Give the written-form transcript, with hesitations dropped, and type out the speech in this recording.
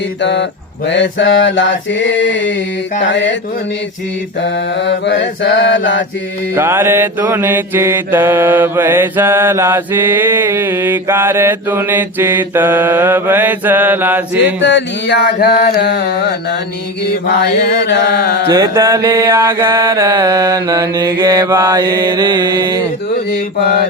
बैसलासी, कारे तू निश्चित बैसलासी. कारे तू निश्चित बैसलासी, कारे तू निश्चित बैसलासी. चेतलिया घर न निघी बाहेर. चेतलिया घर न निघे बाहेरी. तुझी.